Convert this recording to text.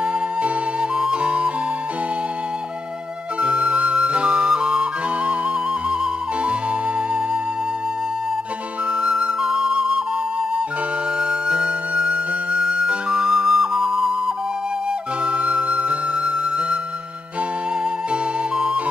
(no speech)